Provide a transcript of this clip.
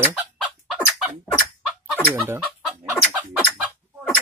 Ini ada.